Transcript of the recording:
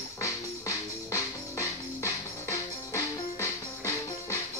(no speech)